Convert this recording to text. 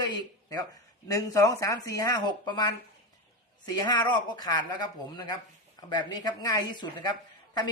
อีกนะครับ1 2 3 4 5 6ประมาณ 4-5 รอบก็ขาดแล้วครับผมนะครับเอาแบบนี้ครับง่ายที่สุดนะครับถ้ามี